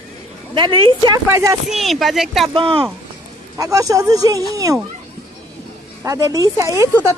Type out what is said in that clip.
Delícia, faz assim, pra dizer que tá bom. Tá gostoso o genrinho. Tá delícia. E tu tá